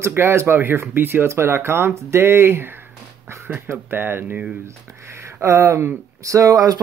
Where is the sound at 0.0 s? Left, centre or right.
Right.